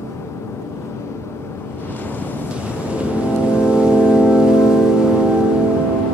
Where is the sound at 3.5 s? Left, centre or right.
Centre.